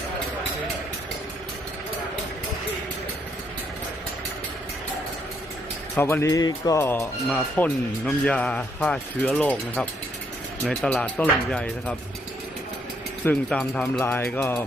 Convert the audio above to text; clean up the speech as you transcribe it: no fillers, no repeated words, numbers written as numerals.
ครับวันนี้ก็มาพ่นน้ำยาฆ่าเชื้อโรคนะครับ ในตลาดต้นลำไยนะครับ ซึ่งตามไทม์ไลน์ก็